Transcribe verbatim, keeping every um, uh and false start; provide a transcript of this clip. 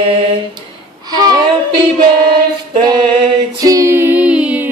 Happy birthday to you。